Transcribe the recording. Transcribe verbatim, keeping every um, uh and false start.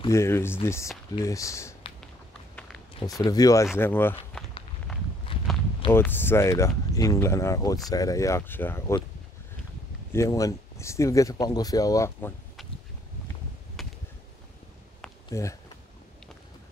Here is this place. But for the viewers them were outside of England or outside of Yorkshire, out, yeah man, you still get up and go for a walk, man. Yeah.